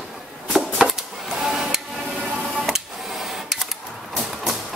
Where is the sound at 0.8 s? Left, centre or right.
Centre.